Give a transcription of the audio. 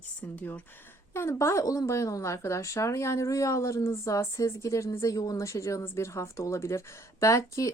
Diyor. Yani bay olun bayan olun arkadaşlar. Yani rüyalarınıza, sezgilerinize yoğunlaşacağınız bir hafta olabilir. Belki.